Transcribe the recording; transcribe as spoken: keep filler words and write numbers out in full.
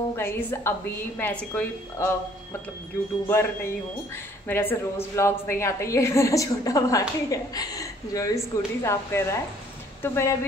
Guys अभी मैं ऐसी कोई आ, मतलब यूट्यूबर नहीं हूँ, मेरे ऐसे रोज़ व्लॉग्स नहीं आते। ये मेरा छोटा भाई है जो अभी स्कूटी साफ कर रहा है। तो मैंने अभी।